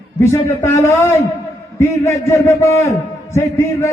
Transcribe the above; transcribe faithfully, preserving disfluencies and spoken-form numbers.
বিষয়টা তা নয়, তিন রাজ্যের ব্যাপার। সেই তিন।